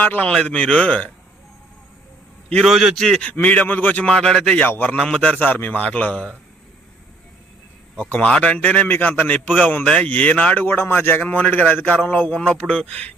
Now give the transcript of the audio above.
మాటలు అనలేదు మీరు. ఈరోజు వచ్చి మీడియా ముందుకు వచ్చి మాట్లాడితే ఎవరు నమ్ముతారు సార్ మీ మాటలు? ఒక్క మాట అంటేనే మీకు అంత నొప్పిగా ఉంది. ఏనాడు కూడా మా జగన్మోహన్ రెడ్డి గారు అధికారంలో ఉన్నప్పుడు